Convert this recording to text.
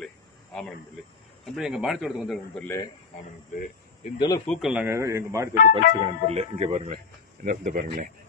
ஆமாம் நண்பர்களே. நண்பர்களே, எங்கள் மாடி தோட்டத்துக்கு வந்த நண்பர்களே. ஆமாம் நண்பர்களே, இந்த அளவு பூக்கள் நாங்கள் எங்கள் மாடி தோட்டத்தை பறிச்சிருக்கோம் நண்பர்களே. இங்கே பாருங்களேன், இந்த பாருங்களேன்.